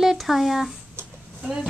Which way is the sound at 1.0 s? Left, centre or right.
Right.